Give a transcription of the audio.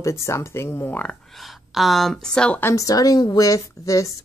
Bit something more. So I'm starting with this.